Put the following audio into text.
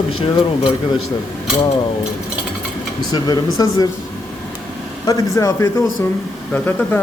Bir şeyler oldu arkadaşlar. Wow. Mısırlarımız hazır. Hadi bize afiyet olsun. Ta ta ta ta.